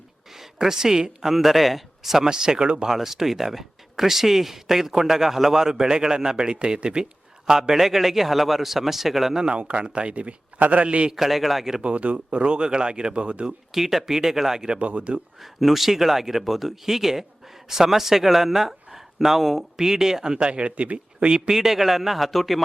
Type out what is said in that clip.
ಕೃಷಿ ಅಂದರೆ ಸಮಸ್ಯೆಗಳು ಬಹಳಷ್ಟು ಇದ್ದಾವೆ. ಕೃಷಿ ತೆಗೆದುಕೊಂಡಾಗ ಹಲವಾರು ಬೆಳೆಗಳನ್ನು ಬೆಳೀತಾ ಇದ್ದೀವಿ. ಆ ಬೆಳೆಗಳಿಗೆ ಹಲವಾರು ಸಮಸ್ಯೆಗಳನ್ನು ನಾವು ಕಾಣ್ತಾ ಇದ್ದೀವಿ. ಅದರಲ್ಲಿ ಕಳೆಗಳಾಗಿರಬಹುದು, ರೋಗಗಳಾಗಿರಬಹುದು, ಕೀಟ ಪೀಡೆಗಳಾಗಿರಬಹುದು, ನುಷಿಗಳಾಗಿರಬಹುದು. ಹೀಗೆ ಸಮಸ್ಯೆಗಳನ್ನು ನಾವು ಪೀಡೆ ಅಂತ ಹೇಳ್ತೀವಿ. ಈ ಪೀಡೆಗಳನ್ನು ಹತೋಟಿ.